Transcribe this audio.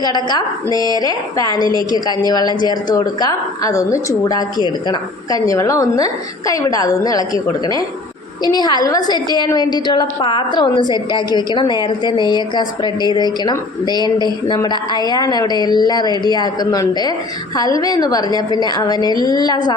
കിടക്കാം. നേരെ പാനിലേക്ക് കഞ്ഞിവെള്ളം ചേർത്ത് കൊടുക്കാം. അതൊന്ന് ചൂടാക്കി എടുക്കണം. കഞ്ഞിവെള്ളം ഒന്ന് കൈവിടാതെ ഒന്ന് ഇളക്കി കൊടുക്കണേ. ഇനി ഹൽവ സെറ്റ് ചെയ്യാൻ വേണ്ടിയിട്ടുള്ള പാത്രം ഒന്ന് സെറ്റാക്കി വെക്കണം. നേരത്തെ നെയ്യൊക്കെ സ്പ്രെഡ് ചെയ്ത് വെക്കണം. ദേണ്ടേ നമ്മുടെ അയാൻ അവിടെ എല്ലാം റെഡിയാക്കുന്നുണ്ട്. ഹൽവ എന്ന് പറഞ്ഞാൽ പിന്നെ അവനെല്ലാ.